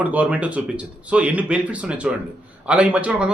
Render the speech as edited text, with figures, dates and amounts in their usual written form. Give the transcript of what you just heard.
Government చూపించింది. So ఎన్ని benefits ఉన్నాయి చూడండి. అలా ఈ మధ్య కొంతమంది.